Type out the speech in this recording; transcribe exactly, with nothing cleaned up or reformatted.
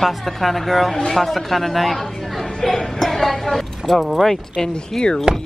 Pasta kind of girl, pasta kind of night. All right, and here we